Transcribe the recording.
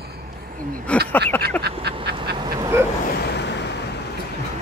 Ini.